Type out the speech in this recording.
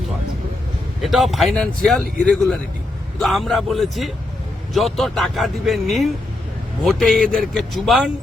আছে। এটাও financial irregularity. কিন্তু আমরা বলেছি যত টাকা দিবে নিন, ভোটে এদেরকে চুবান।